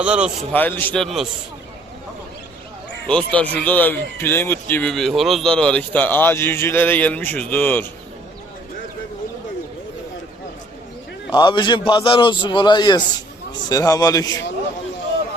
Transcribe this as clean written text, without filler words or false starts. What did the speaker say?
Pazar olsun, hayırlı işlerin olsun. Dostlar, şurada da bir Plymouth gibi bir horozlar var iki tane. Aa, civcivlere gelmişiz, dur. Abicim pazar olsun, kolay gelsin. Selamünaleyküm.